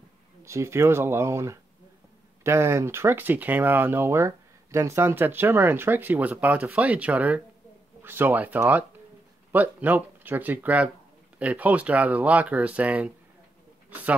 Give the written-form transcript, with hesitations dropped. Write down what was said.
She feels alone. Then Trixie came out of nowhere. Then Sunset Shimmer and Trixie was about to fight each other. So I thought. But nope, Trixie grabbed a poster out of the locker saying,